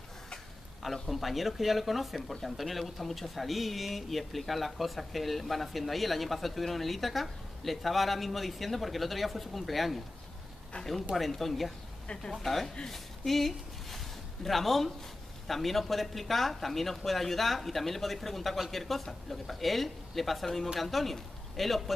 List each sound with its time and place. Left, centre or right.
1.0 s speech: centre
11.3 s speech: centre
12.2 s speech: left
12.4 s speech: centre
12.8 s a sound: centre
15.4 s speech: centre